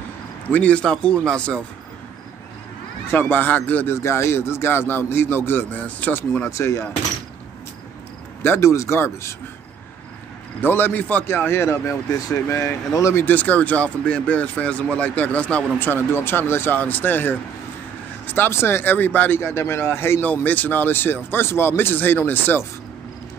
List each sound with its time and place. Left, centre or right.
0.5 s speech: centre
3.1 s speech: left
3.9 s speech: left
6.5 s speech: left
8.4 s speech: left
10.6 s speech: left
13.2 s speech: left
15.8 s speech: left
19.4 s speech: left
20.4 s speech: left